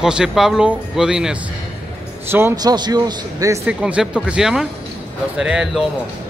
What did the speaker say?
José Pablo Godínez. ¿Son socios de este concepto que se llama? La Hostería del Domo.